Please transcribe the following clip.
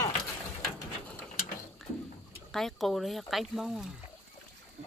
Cái cổ đấy cái mong.